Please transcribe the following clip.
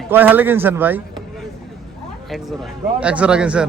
কয় হালে কিনছেন ভাই? এক জোড়া। এক জোড়া কিনছেন।